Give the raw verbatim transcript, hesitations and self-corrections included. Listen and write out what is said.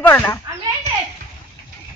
পারে না।